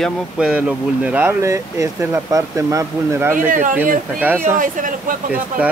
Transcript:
Pues de lo vulnerable, esta es la parte más vulnerable que tiene esta casa. Está